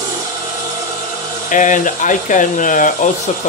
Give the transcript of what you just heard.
And I can also